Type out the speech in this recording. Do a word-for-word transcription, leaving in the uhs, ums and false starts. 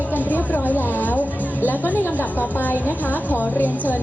กันเรียบร้อยแล้ว แล้วก็ในลำดับต่อไปนะคะ ขอเรียนเชิญ